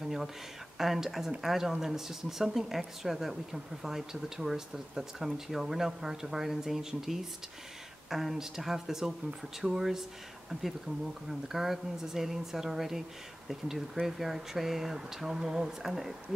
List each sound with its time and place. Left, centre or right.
0.0 s a sound: centre
0.7 s speech: centre
10.5 s speech: centre
11.2 s speech: centre